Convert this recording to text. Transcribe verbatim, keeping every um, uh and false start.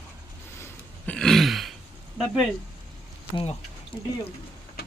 డెబ్బై. ఇంగో. ఇటు.